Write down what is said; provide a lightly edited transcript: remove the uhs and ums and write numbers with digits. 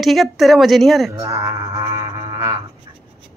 ठीक है, तेरे मजे नहीं आ रहे।